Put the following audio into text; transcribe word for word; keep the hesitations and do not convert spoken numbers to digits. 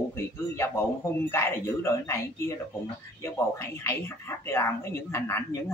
Thì cứ giả bộ hung cái là giữ rồi cái này cái kia, rồi cùng giả bộ hãy hãy hắc hắc để làm cái những hình ảnh những.